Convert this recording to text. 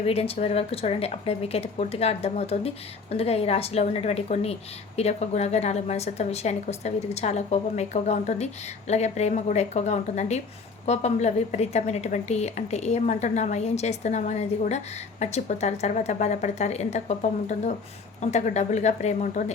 వీడియోని చివరి వరకు చూడండి, అప్పుడే మీకైతే పూర్తిగా అర్థమవుతుంది. ముందుగా ఈ రాశిలో ఉన్నటువంటి కొన్ని వీరి యొక్క గుణగణాలు, మనస్తత్వం విషయానికి వస్తే వీరికి చాలా కోపం ఎక్కువగా ఉంటుంది. అలాగే ప్రేమ కూడా ఎక్కువగా ఉంటుందండి. కోపంలో విపరీతమైనటువంటి అంటే ఏమంటున్నామా, ఏం చేస్తున్నామా అనేది కూడా మర్చిపోతారు, తర్వాత బాధపడతారు. ఎంత కోపం ఉంటుందో అంతకు డబుల్గా ప్రేమ ఉంటుంది.